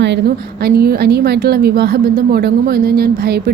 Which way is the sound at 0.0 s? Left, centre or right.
Right.